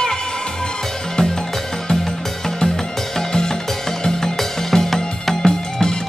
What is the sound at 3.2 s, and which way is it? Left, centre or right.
Music, centre.